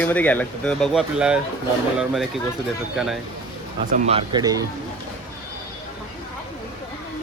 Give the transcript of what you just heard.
मध्ये घ्यायला लागतं. तर बघू आपल्याला नॉर्मल नॉर्मल एक एक वस्तू देतात का नाही. असं मार्केट आहे.